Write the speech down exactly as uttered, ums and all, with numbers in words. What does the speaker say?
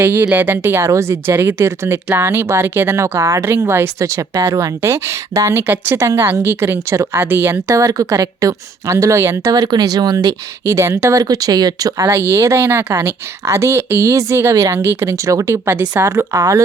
చెయ్యి, లేదంటే ఆ రోజు ఇది జరిగి తీరుతుంది ఇట్లా అని వారికి ఏదన్నా ఒక ఆర్డరింగ్ వాయిస్తో చెప్పారు అంటే దాన్ని ఖచ్చితంగా అంగీకరించరు. అది ఎంతవరకు కరెక్టు, అందులో ఎంతవరకు నిజం ఉంది, ఇది ఎంతవరకు చేయొచ్చు, అలా ఏదైనా కానీ అది ఈజీగా వీరు అంగీకరించరు. ఒకటి పదిసార్లు ఆలో.